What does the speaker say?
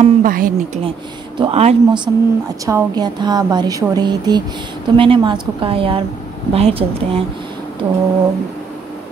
हम बाहर निकलें। तो आज मौसम अच्छा हो गया था, बारिश हो रही थी, तो मैंने माज़ को कहा यार बाहर चलते हैं। तो।